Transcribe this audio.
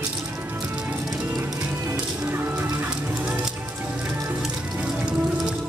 (no speech)